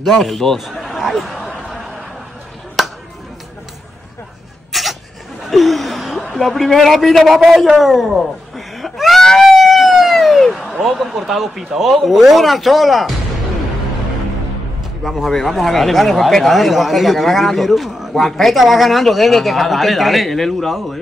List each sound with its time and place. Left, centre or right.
0.0 s speech: centre
0.6 s a sound: centre
2.8 s a sound: centre
4.7 s sneeze: centre
5.4 s chuckle: centre
6.3 s a man's voice: centre
9.2 s music: centre
10.8 s speech: centre
15.0 s speech: centre